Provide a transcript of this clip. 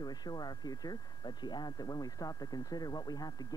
To assure our future, but she adds that when we stop to consider what we have to give.